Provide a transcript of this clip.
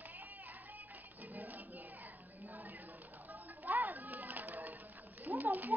Sabe? Não.